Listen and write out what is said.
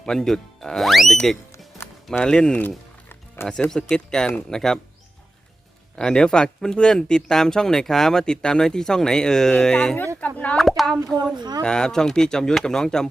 วันหยุด เด็กๆมาเล่น เซิร์ฟสเก็ตกันนะครับ เดี๋ยวฝากเพื่อนๆติดตามช่องหน่อยครับว่าติดตามได้ที่ช่องไหนเอ่ย จอมยุทธกับน้องจอมพลครับ ครับช่องพี่จอมยุทธกับน้องจอม